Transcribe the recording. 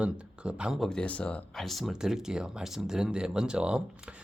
그 방법에 대해서 말씀을 드릴게요. 말씀드리는데 먼저